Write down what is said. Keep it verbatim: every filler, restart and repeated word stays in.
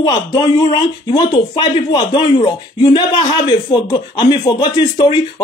Who have done you wrong. You want to fight people who have done you wrong. You never have a forgo I mean forgotten story.